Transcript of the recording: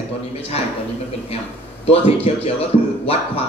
ตัวนี้ไม่ใช่ตัวนี้มันเป็นแอมป์ตัวสีเขียวๆก็คือวัดความ